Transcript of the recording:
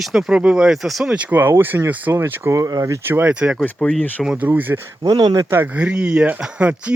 Пробивається сонечко, а осінню сонечко відчувається якось по-іншому, друзі. Воно не так гріє.